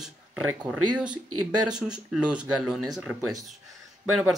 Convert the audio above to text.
Recorridos y versus los galones repuestos. Bueno,